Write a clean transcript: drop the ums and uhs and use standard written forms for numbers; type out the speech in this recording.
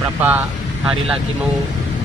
Berapa hari lagi mau.